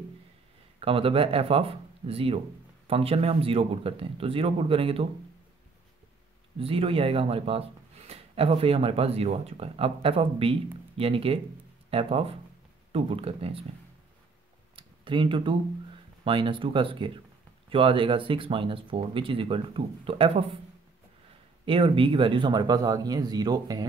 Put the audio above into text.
का मतलब है F of 0, function में हम 0 पुट करते हैं तो 0 पुट करेंगे तो 0 ही आएगा हमारे पास। एफ ऑफ ए हमारे पास 0 आ चुका है। अब F of B यानी कि F of 2 put करते हैं इसमें, 3 into 2 minus 2 का स्क्वायर जो आ जाएगा 6 minus 4 which is equal to 2। तो एफ ऑफ ए और बी की वैल्यूज़ हमारे पास आ गई हैं 0 एंड।